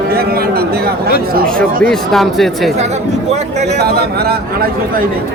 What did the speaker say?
220 দাম চেয়েছে। 250 চাই নেই।